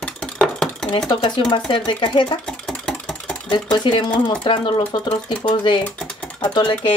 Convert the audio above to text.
En esta ocasión va a ser de cajeta. Después iremos mostrando los otros tipos de atole que